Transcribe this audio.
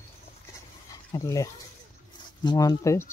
એટલે મોહન.